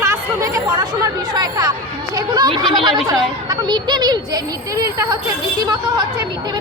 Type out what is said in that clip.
ক্লাসরুমে যে পড়াশোনার বিষয়টা সেগুলো Mid day meal এর বিষয়। তারপর mid day meal, যে মিড ডে মিলটা হচ্ছে রীতিমতো হচ্ছে মিড ডে।